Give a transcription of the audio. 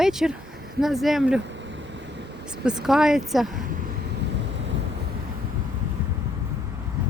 Вечір на землю спускається.